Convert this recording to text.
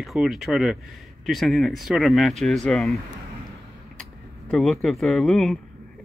Cool to try to do something that sort of matches the look of the loom.